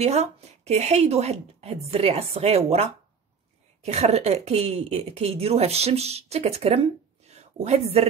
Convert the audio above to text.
ليها كيحيدوا هاد الزريعه الصغيرة، كيديروها في الشمس حتى كتكرم، وهاد الزريعه.